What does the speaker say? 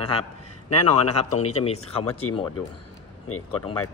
นะครับ แน่นอนนะครับ ตรงนี้จะมีคำว่า G mode อยู่ นี่กดลงไป